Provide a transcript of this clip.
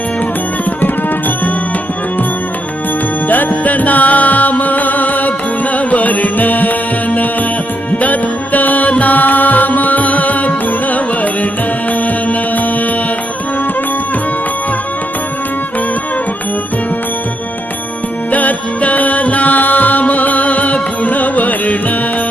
दत्त नाम गुणवर्णन, दत्त नाम गुणवर्णन. दत्त नाम गुणवर्णन.